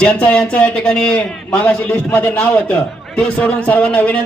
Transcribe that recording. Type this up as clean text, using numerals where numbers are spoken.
ज्यांचं यांचं या ठिकाणी मागाशी लिस्ट मध्ये नाव होतं ते सोडून सर्वांना विनंती.